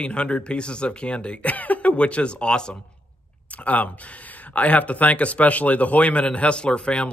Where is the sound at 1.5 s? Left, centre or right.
Left.